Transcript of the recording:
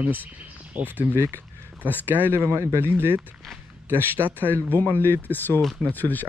Ist auf dem Weg. Das Geile, wenn man in Berlin lebt, der Stadtteil, wo man lebt, ist so natürlich.